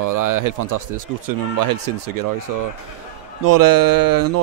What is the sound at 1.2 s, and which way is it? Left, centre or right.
Speech, right.